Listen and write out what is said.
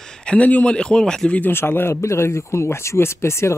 حنا اليوم الاخوان واحد الفيديو ان شاء الله يا ربي اللي غادي يكون واحد شوية spécial.